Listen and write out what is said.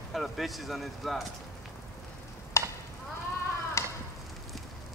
Hella bitches on this block.